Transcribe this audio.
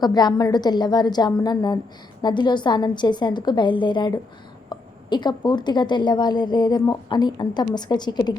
ఒక బ్రాహ్మణుడు తెల్లవారుజామున నదిలో స్నానం చేసేందుకు బయలుదేరాడు. ఇక పూర్తిగా తెల్లవారలేదేమో అని అంతా మసక చీకటిగా.